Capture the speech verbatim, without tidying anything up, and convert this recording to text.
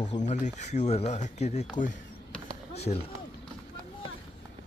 Foi ngale fiu e la ke le koe sela.